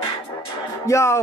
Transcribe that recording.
Yo.